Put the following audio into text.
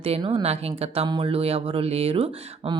నాకు ఇంకా తమ్ముళ్ళు ఎవరు లేరు.